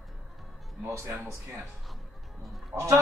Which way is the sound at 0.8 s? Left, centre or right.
Right.